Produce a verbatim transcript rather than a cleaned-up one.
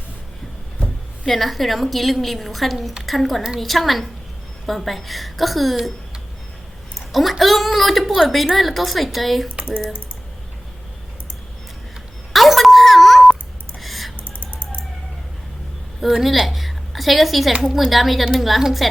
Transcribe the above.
เดี๋ยวนะเดี๋ยวนะเมื่อกี้ลืมรีวิวขั้นขั้นก่อนหน้านี้ช่างมันเปิดไป ก็คือ เอามาเอิมเราจะปล่อยไปได้เราต้องใส่ใจเออ เอามันหำ เออ นี่แหละ ใช้กับสี่แสนหกหมื่น damage จากหนึ่งล้านหกแสน